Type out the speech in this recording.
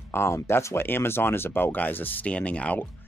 That's what Amazon is about, guys, is standing out.